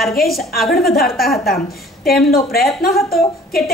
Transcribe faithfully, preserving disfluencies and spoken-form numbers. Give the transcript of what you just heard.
માર્ગે જ આગળ વધારતા હતા. તેમનો પ્રયત્ન હતો કે.